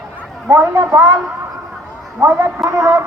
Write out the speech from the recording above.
মহিলা দল, মহিলা।